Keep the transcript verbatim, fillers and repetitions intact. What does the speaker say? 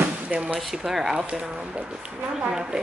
than when she put her outfit on, but this is my favorite.